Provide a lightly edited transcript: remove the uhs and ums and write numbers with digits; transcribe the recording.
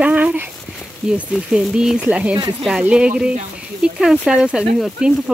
Yo estoy feliz, la gente está alegre y cansados al mismo tiempo.